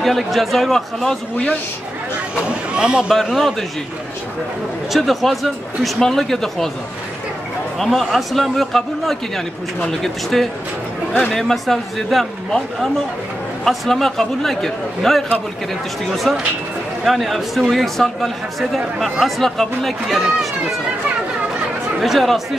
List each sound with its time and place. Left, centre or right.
0.0 s speech: centre
2.4 s speech: centre
3.3 s speech: centre
4.9 s speech: centre
7.8 s speech: centre
22.0 s speech: centre